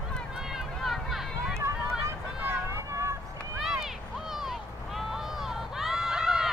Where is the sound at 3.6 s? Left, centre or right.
Centre.